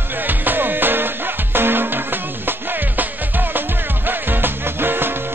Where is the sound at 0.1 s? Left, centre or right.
Right.